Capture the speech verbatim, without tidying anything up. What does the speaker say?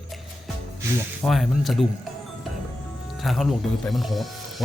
ลวกพอให้มันสะดุ้ง ถ้าเราลวกโดนไปมันหด